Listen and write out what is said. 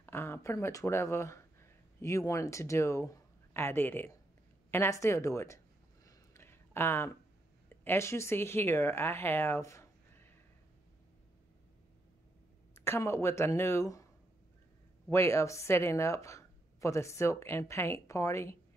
Pretty much whatever you wanted to do, I did it. And I still do it. As you see here, I have come up with a new way of setting up for the silk and paint party.